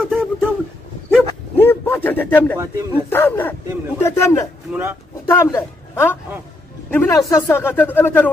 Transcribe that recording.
Ni ba cɛ tɛ tɛ minɛ. N t'a minɛ. N tɛ tɛ minɛ. Munna? N t'a minɛ. Han? Nin bɛna sisan sisan ka tɛ e bɛ tɛ.